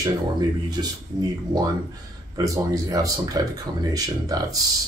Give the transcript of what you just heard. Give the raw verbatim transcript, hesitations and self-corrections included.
Or maybe you just need one, but as long as you have some type of combination, that's